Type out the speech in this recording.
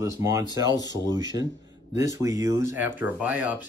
This Monsel solution, this we use after a biopsy.